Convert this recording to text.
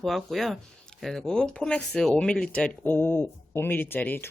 보았고요. 그리고 포맥스 5mm짜리 5mm짜리 두